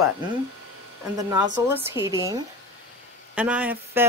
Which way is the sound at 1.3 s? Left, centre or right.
Centre.